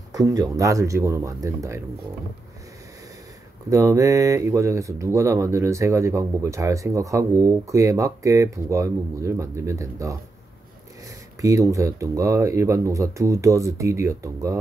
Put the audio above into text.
긍정, not을 집어넣으면 안 된다 이런 거. 그 다음에 이 과정에서 누가 다 만드는 세 가지 방법을 잘 생각하고 그에 맞게 부가의문문을 만들면 된다. 비동사였던가 일반 동사 do, does, did였던가.